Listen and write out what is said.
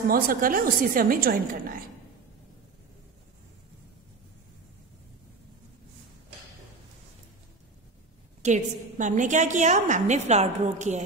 Small circle है उसी से हमें ज्वाइन करना है। किड्स, मैम ने क्या किया? मैम ने फ्लावर ड्रॉ किया है।